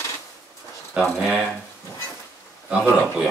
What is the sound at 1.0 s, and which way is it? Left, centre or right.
Speech, centre.